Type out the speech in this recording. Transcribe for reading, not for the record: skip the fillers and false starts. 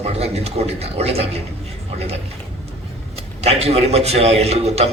ಮಾಡಿದಾಗ ನಿಂತ್ಕೊಂಡಿದ್ದ. ಒಳ್ಳೇದಾಗಲಿ ನಿಮಗೆ, ಒಳ್ಳೇದಾಗಲಿ. Thank you very much ಎಲ್ರಿಗೂ. ತಮ್ಮ.